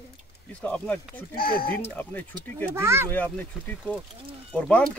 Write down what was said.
इसका अपना छुट्टी के दिन, अपने छुट्टी के दिन जो है, अपने छुट्टी को कुर्बान।